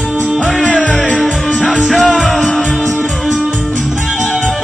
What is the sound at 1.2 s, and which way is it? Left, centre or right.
Music, centre.